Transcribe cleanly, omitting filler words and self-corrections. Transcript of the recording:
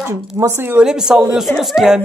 Masayı öyle bir sallıyorsunuz ki yani.